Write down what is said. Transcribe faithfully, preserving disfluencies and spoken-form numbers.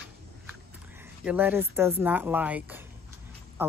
Your lettuce does not like a